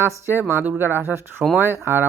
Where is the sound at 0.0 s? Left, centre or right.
Right.